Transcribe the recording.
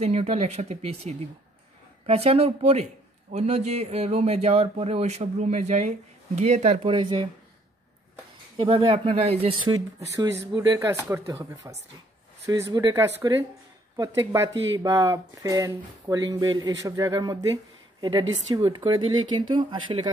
Neutral একসাথে পেঁচিয়ে দিব। পেঁচানোর পরে অন্য যে রুমে যাওয়ার পরে ওই সব রুমে গিয়ে তারপরে যে এভাবে আপনারা এই যে সুইচ বোর্ডের কাজ করতে হবে। ফার্স্টে সুইচ বোর্ডের কাজ করে প্রত্যেক বাতি বা fan, calling bell এইসব জায়গার মধ্যে এটা ডিস্ট্রিবিউট করে দিলেই কিন্তু আসলে।